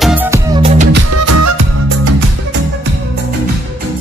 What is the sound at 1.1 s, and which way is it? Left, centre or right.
Music, right.